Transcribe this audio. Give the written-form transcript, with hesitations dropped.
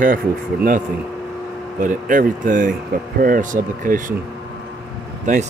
Careful for nothing, but in everything by prayer and supplication, thanksgiving.